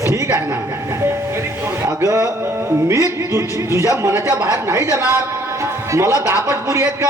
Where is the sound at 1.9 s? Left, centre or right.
Right.